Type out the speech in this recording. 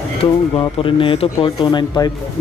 Ito, gwapo rin na ito, 4295.